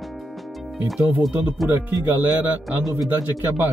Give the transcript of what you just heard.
Então, voltando por aqui, galera, a novidade é que a